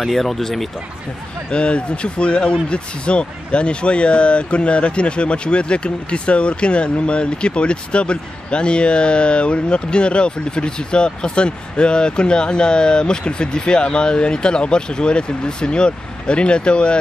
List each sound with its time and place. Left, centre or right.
0.1 s speech: centre
1.5 s speech: left